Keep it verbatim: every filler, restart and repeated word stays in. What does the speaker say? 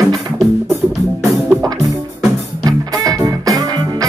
(no speech)